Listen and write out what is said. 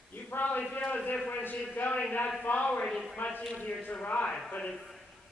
You probably feel as if when she's going that forward, it's much easier to ride, but it's